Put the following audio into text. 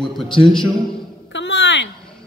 With potential. Come on.